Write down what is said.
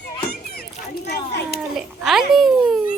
आले आली.